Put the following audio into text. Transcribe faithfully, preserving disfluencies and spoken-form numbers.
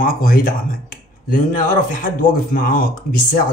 معاك وهيدعمك، لأن أرى في حد واقف معاك بيساعد.